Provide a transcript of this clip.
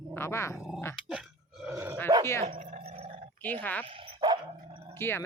เอาป่ะ อ่ะ อ่ะเกียร์ กี้ครับ เกียร์